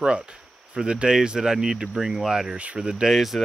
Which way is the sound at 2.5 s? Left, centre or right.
Centre.